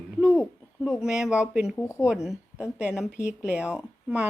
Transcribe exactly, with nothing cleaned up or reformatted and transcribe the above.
ลูกลูกแม่เว้าเป็นคู่คนตั้งแต่น้ำพริกแล้วมา